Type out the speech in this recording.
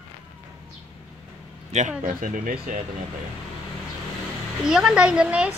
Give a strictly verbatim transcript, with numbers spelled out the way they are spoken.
Ya, bahasa Indonesia ya ternyata ya. Iya kan dari Indonesia.